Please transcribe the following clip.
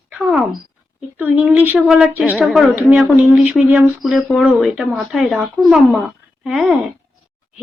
থাম, একটু ইংলিশে বলার চেষ্টা করো। তুমি এখন ইংলিশ মিডিয়াম স্কুলে পড়ো, এটা মাথায় রাখো মাম্মা। হ্যাঁ।